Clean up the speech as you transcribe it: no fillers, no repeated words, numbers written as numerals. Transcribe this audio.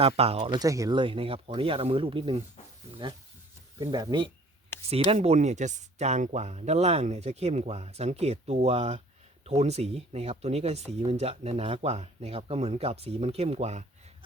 ตาเปล่าเราจะเห็นเลยนะครับขออนุญาตเอามือลูบนิดนึง นะ เป็นแบบนี้ สีด้านบนเนี่ยจะจางกว่าด้านล่างเนี่ยจะเข้มกว่า สังเกตตัวโทนสีนะครับ ตัวนี้ก็สีมันจะหนาๆกว่านะครับ ก็เหมือนกับสีมันเข้มกว่า